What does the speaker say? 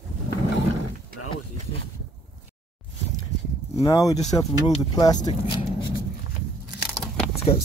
That was easy. Now we just have to remove the plastic. It's got